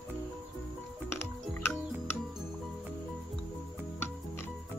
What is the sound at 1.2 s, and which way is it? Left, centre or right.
Music, centre.